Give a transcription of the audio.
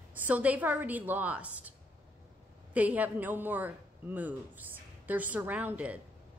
So they've already lost. They have no more moves. They're surrounded.